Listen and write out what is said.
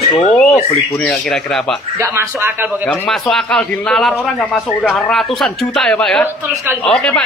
Oh, beli boneka kira-kira, Pak. Nggak masuk akal pokoknya. Nggak masuk akal, di nalar orang nggak masuk, udah ratusan juta ya, Pak ya. Betul sekali. Oke, Pak.